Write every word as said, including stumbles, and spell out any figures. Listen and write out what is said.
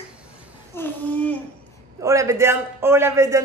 Oh la bédaine! Oh la bédaine!